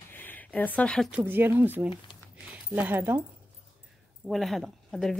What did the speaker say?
صراحة الثوب ديالهم زوين، لا هذا ولا هذا. هذا.